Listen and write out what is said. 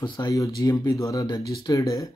FSI और GMP द्वारा registered है।